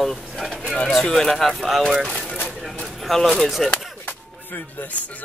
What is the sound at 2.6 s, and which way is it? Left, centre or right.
Bird, centre.